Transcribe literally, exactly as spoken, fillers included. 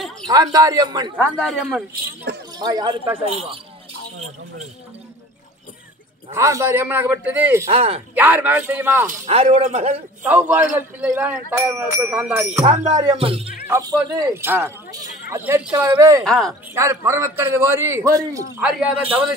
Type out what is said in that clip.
காந்தாரி அம்மன். காந்தாரி அம்மன். யாரு பேசாதீங்க. காந்தாரி அம்மனாகப்பட்டது யார் மகள் தெரியுமா? யாரோட மகள்? சௌபார்கள் பிள்ளை தான் என் தாயார் மகள் காந்தாரி. காந்தாரி அம்மன். அப்போது அது யார் பரமக்கடல் கோரி கோரி அறியாத தவறு.